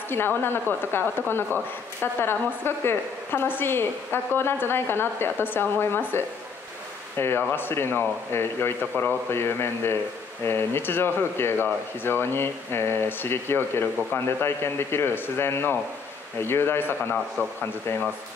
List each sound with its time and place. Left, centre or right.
0.1 s a man's voice: left